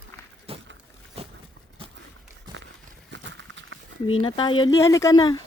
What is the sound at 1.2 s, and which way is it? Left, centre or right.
Vehicle, right.